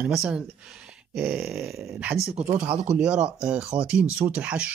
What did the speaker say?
مثلا الحديث اللي كنت قلته لحضراتكم اللي يقرا خواتيم سورة الحشر.